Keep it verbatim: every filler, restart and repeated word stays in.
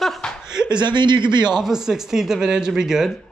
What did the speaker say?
Does that mean you can be off a sixteenth of an inch and be good?